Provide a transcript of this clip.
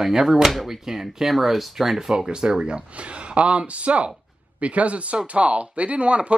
Everywhere that we can. Camera is trying to focus. There we go. So, because it's so tall, they didn't want to put